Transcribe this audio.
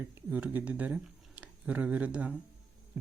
ಇವರು ಗೆದ್ದಿದ್ದಾರೆ. ಇವರ ವಿರುದ್ಧ.